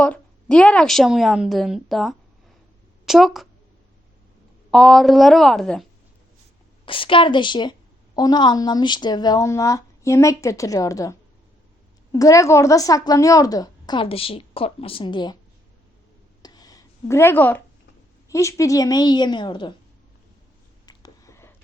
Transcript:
Diğer akşam uyandığında çok ağrıları vardı. Kız kardeşi onu anlamıştı ve onunla yemek götürüyordu. Gregor da saklanıyordu kardeşi korkmasın diye. Gregor hiçbir yemeği yemiyordu.